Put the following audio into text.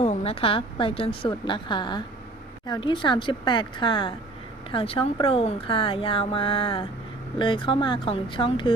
งนะคะ ไปจนสุดนะคะ แถวที่ 38 ค่ะ ถักช่องโปร่งค่ะ ยาวมา เลยเข้ามาของช่องทึบ